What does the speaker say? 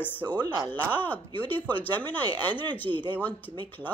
Oh la la, beautiful Gemini energy. They want to make love.